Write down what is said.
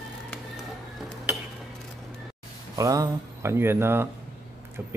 好啦，还原了。